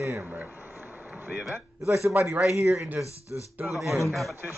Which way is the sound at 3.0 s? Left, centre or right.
Left.